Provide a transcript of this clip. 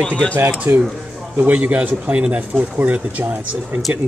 To get back to the way you guys were playing in that fourth quarter at the Giants and getting